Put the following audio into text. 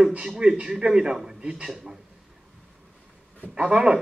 지구의 질병이다. 뭐 니체 막. 다 달라요.